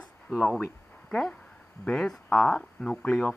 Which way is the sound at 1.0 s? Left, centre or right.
Centre.